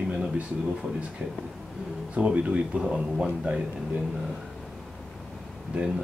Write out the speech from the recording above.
May not be suitable for this cat. So what we do, we put her on one diet and then.